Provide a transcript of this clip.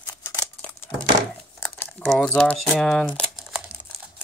Gold Zacian.